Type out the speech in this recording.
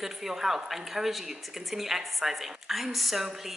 Good for your health. I encourage you to continue exercising. I'm so pleased.